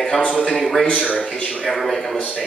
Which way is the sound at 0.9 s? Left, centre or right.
Right.